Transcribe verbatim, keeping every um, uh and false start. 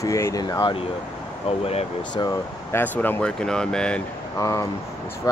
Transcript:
Creating the audio or whatever. So that's what I'm working on, man. Um, as far